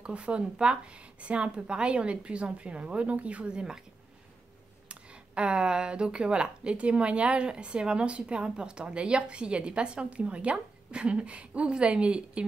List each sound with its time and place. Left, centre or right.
0.0 s speech: right
4.8 s speech: right